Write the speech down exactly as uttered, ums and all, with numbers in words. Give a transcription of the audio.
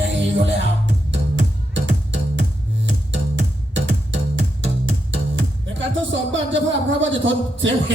อยู่แล้ว เป็นการทดสอบบ้านเจ้าภาพครับว่าจะทนเสียง